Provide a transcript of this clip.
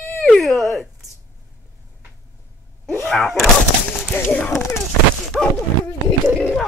It.